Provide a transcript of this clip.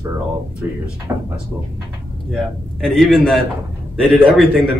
For all 3 years of high school. Yeah, and even that, they did everything to